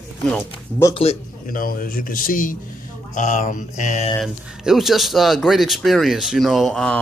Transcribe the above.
You know, booklet, you know, as you can see. And it was just a great experience, you know.